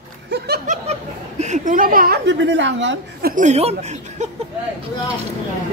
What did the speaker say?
Tinamaan, di binilangan. Ano yun?